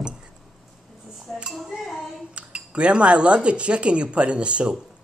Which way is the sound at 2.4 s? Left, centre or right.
Right.